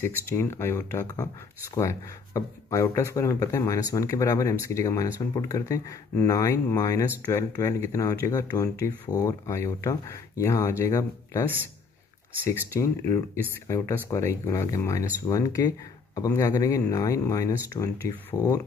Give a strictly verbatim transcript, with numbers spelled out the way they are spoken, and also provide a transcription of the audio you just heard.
Sixteen iota का square. अब iota square हमें पता है माइनस वन के बराबर है, हम इसकी जगह minus one put करते हैं। Nine minus twelve, twelve कितना हो जाएगा twenty four iota, यहाँ आ जाएगा प्लस सिक्सटीन, इस iota square equal आ गया माइनस वन के। अब हम क्या करेंगे, nine minus twenty four.